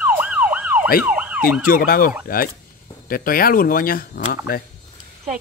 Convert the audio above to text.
Đấy, kinh chưa các bác ơi. Đấy, tóe tóe luôn các bác nhá. Đó, đây.